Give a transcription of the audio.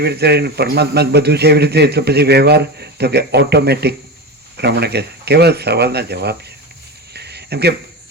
એવી રીતે પરમાત્મા જ બધું છે એવી રીતે, તો પછી વ્યવહાર તો કે ઓટોમેટિક. રમણ કે કેવા સવાલના જવાબ છે એમ કે.